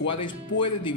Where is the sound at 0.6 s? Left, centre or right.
Centre.